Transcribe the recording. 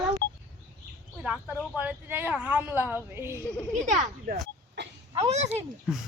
ওই রাস্তার ওপারেতে যাই হামলা হবে। কিটা? আমি।